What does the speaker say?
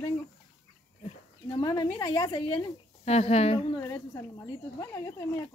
Vengo. Nomás me mira, ya se viene. Ajá. Uno de ver sus animalitos. Bueno, yo estoy muy